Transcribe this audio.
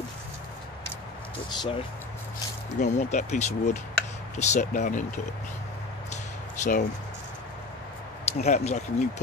Let's say you're going to want that piece of wood to set down into it. So what happens, like when you put